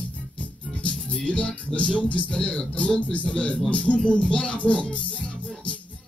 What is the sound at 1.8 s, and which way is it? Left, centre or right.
Speech, left.